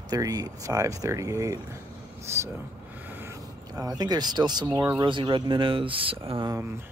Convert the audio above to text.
35, 38. So I think there's still some more rosy red minnows.